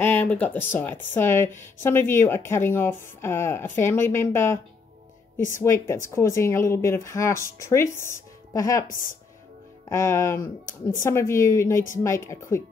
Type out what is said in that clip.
And we've got the scythe. So some of you are cutting off a family member this week that's causing a little bit of harsh truths, perhaps. And some of you need to make a quick